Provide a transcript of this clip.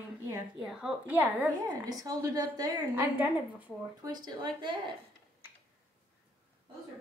Yeah. Yeah. Yeah. Yeah, just hold it up there and I've done it before. Twist it like that. Those are